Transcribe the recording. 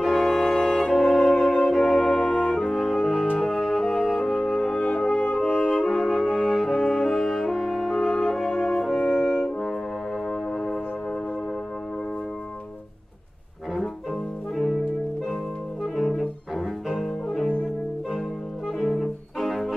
(no speech)